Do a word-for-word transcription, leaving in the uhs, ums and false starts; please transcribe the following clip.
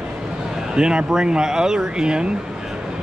Then I bring my other end.